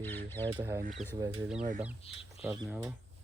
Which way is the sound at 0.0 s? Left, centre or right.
Centre.